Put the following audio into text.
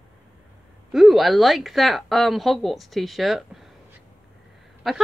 Ooh, I like that Hogwarts t-shirt. I